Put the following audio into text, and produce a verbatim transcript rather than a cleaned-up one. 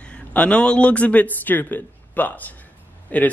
I know it looks a bit stupid, but it is.